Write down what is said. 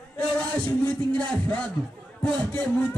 Eu acho muito engraçado, porque muita